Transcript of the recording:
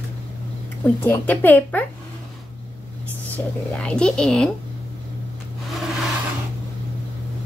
We take the paper, slide it in.